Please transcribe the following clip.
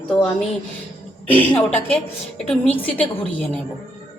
তো আমি ওটাকে একটু মিক্সিতে ঘুরিয়ে নেব।